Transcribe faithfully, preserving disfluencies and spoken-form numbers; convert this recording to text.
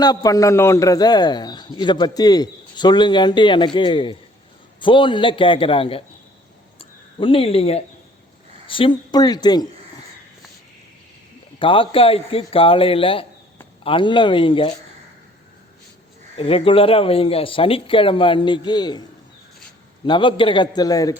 என்ன பண்ணணுன்றத இதை பற்றி சொல்லுங்கன்ட்டு எனக்கு ஃபோனில் கேட்குறாங்க. ஒன்றும் இல்லைங்க, சிம்பிள் திங். காக்காய்க்கு காலையில் அன்னம் வைங்க, ரெகுலராக வைங்க. சனிக்கிழமை அன்னைக்கு நவக்கிரகத்தில் இருக்க.